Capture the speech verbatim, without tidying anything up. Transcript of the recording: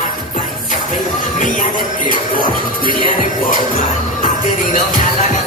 미안해, 미안해, 아들이 너무 잘 나가.